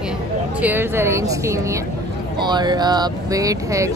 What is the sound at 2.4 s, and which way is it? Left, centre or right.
A woman's voice, centre.